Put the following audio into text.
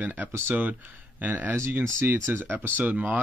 In episode, and as you can see, it says episode mod.